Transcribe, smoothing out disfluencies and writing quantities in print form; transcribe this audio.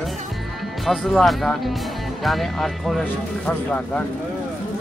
Kazılarda, yani arkeolojik kazılarda.